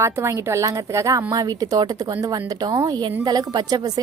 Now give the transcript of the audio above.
காற்று வாங்கிட்டு வரலாங்கிறதுக்காக அம்மா வீட்டு தோட்டத்துக்கு வந்து வந்துட்டோம். எந்த அளவுக்கு பச்சை பசு.